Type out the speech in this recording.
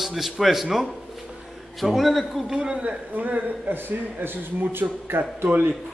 Después, ¿no? So, una de cultura, una así, eso es mucho católico.